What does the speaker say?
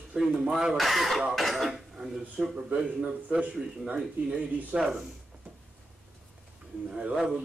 Cleaned a mile of fish outlet under the supervision of the fisheries in 1987. And I leveled